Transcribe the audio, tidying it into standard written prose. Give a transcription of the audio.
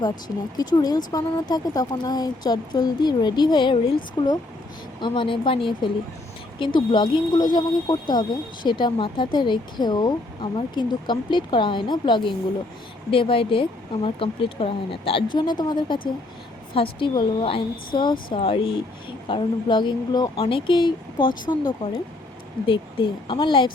পারছি না। কিছু রিলস বানানো থাকে, তখন হয় চটজলদি রেডি হয়ে রিলসগুলো মানে বানিয়ে ফেলি, কিন্তু ব্লগিংগুলো যে আমাকে করতে হবে সেটা মাথাতে রেখেও আমার কিন্তু কমপ্লিট করা হয় না। ব্লগিংগুলো day by day আমার কমপ্লিট করা হয় না। তার জন্য তোমাদের কাছে ফার্স্টেই বলবো, I am so sorry, কারণ ব্লগিংগুলো অনেকেই পছন্দ করে দেখতে আমার লাইফ।